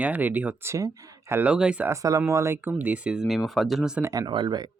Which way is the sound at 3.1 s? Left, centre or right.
Centre.